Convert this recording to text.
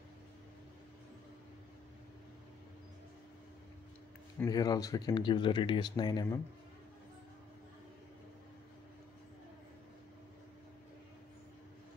And here also you can give the radius 9 mm.